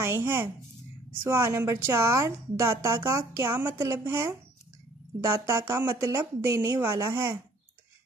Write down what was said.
हैं। सवाल नंबर 4, दाता का क्या मतलब है? दाता का मतलब देने वाला है।